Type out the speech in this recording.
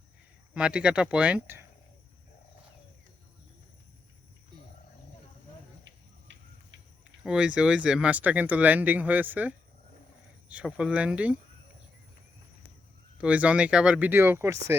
মাটিকাটা point. ওই যে মাছটা কিন্তু ল্যান্ডিং হয়েছে, সফল ল্যান্ডিং। তো ওই যে অনেকে আবার ভিডিও করছে।